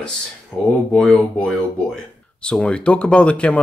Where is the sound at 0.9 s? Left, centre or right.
Centre.